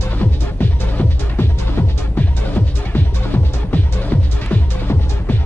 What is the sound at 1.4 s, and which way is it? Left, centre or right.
Music, left.